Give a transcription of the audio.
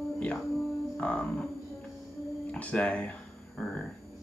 Yeah. Today, or